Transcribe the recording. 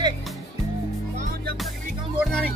पाँव जब तक नहीं कहूँ मोड़ना नहीं।